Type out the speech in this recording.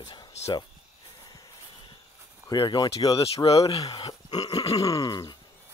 So we are going to go this road.